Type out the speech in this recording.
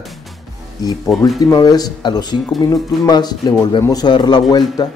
Y por última vez, a los 5 minutos más, le volvemos a dar la vuelta.